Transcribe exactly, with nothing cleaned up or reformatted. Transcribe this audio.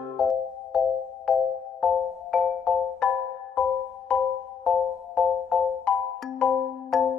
(no speech)